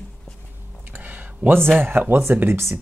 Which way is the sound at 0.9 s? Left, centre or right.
Right.